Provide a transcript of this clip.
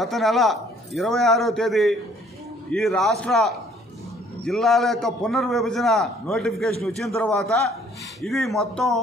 గత నెల 26వ తేదీ ఈ రాష్ట్ర జిల్లాల యొక్క పునర్విభజన నోటిఫికేషన్ వచ్చిన తర్వాత ఇది మొత్తం.